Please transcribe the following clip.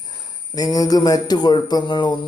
നിങ്ങൾക്ക് മറ്റു കുഴപ്പങ്ങളൊന്നും.